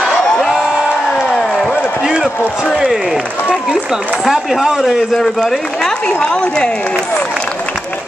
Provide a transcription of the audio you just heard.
Yay! What a beautiful tree. Got goosebumps. Happy holidays, everybody. Happy holidays.